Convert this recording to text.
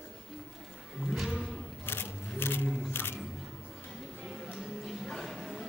You're amazing.